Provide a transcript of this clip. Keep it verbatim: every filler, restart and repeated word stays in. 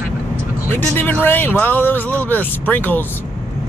It didn't even rain. Well, there was a little bit of sprinkles.